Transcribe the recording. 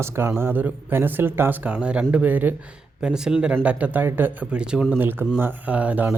ടാസ്ക്കാണ്. അതൊരു പെൻസിൽ ടാസ്ക്കാണ്. രണ്ട് പേര് പെൻസിലിന്റെ രണ്ടറ്റത്തായിട്ട് പിടിച്ചുകൊണ്ട് നിൽക്കുന്ന ഇതാണ്.